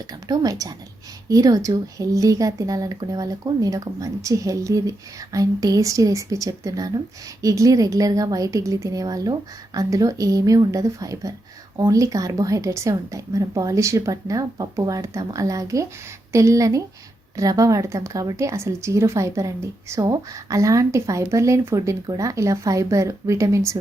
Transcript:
Welcome to my channel. ఈరోజు హెల్దీగా తినాలనుకునే వాళ్ళకు నేను ఒక మంచి healthy and tasty recipe చెప్తున్నాను. ఇడ్లీ రెగ్యులర్గా వైట్ ఇడ్లీ తినేవాళ్ళు అందులో ఏమీ ఉండదు, ఫైబర్, ఓన్లీ కార్బోహైడ్రేట్సే ఉంటాయి. మనం పాలిష్డ్ పట్టిన పప్పు వాడతాము, అలాగే తెల్లని రవ్వ వాడతాం కాబట్టి అసలు జీరో ఫైబర్ అండి. సో అలాంటి ఫైబర్ లేని ఫుడ్ని కూడా ఇలా ఫైబర్, విటమిన్స్.